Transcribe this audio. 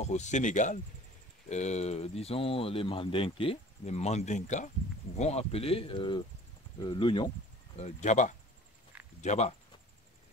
Au Sénégal, disons les Mandinka vont appeler l'oignon Djaba. Djaba.